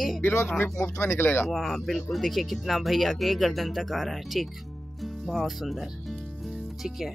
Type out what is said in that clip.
बिल्कुल मुफ्त में निकलेगा। वाह बिल्कुल, देखिए कितना भैया के गर्दन तक आ रहा है। ठीक, बहुत सुंदर, ठीक है।